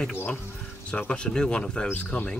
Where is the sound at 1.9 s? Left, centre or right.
Left.